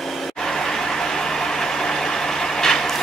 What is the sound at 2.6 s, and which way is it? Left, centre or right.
Vehicle, centre.